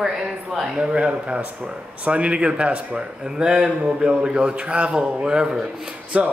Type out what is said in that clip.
In his life. Never had a passport. So I need to get a passport, and then we'll be able to go travel wherever. So.